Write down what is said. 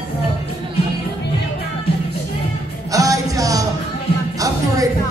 All right, y'all. I'm ready.